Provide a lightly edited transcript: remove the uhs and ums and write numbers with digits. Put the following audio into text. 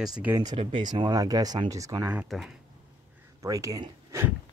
Just to get into the basement. Well, I guess I'm just gonna have to break in.